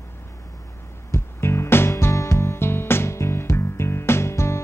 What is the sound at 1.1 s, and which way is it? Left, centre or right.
Music, left.